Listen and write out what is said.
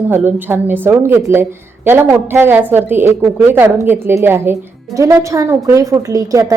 हलवून छान मिसळून घेतलंय. याला मोठ्या गॅसवरती एक उकळी काढून घेतलेली आहे. भाजीला छान उकळी फुटली की आता.